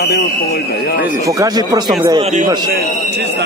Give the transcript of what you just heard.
Nemam pojma. Ja Pokaži prstom gde je, imaš. Čista.